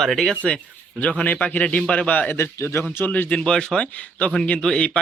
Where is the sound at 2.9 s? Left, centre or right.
Left.